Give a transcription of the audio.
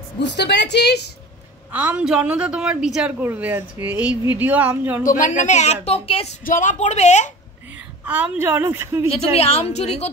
বুঝতে পেরেছিস? আম জনতা তোমার বিচার করবে আজকে, এই ভিডিও আম জনতা। তোমার নামে এত কেস জমা পড়বে, আম জনতা যে তুমি আম চুরি।